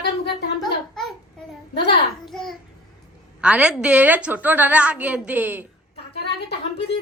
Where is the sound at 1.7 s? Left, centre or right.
Left.